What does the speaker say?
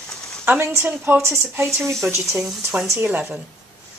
Amington Participatory Budgeting 2011.